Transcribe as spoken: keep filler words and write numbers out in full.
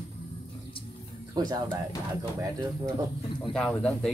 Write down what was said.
Con sao đợi đợi con mẹ trước đúng không? Con trâu thì tới tí.